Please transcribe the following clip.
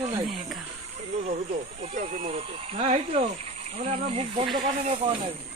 নাই, সেইটো মানে আপোনাৰ মুখ বন্ধ কাৰণে মই কোৱা নাই।